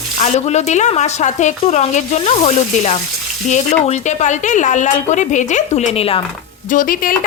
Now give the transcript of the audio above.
আলুগুলো দিলাম আর সাথে একটু রঙের জন্য হলুদ দিলাম। দিয়ে এগুলো উল্টে পাল্টে লাল লাল করে ভেজে তুলে নিলাম। যদি তেলটা